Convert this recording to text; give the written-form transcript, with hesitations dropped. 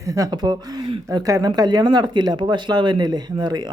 അപ്പോൾ കാരണം കല്യാണം നടക്കില്ല, അപ്പോൾ വഷളാവ് തന്നെയല്ലേ എന്നറിയും.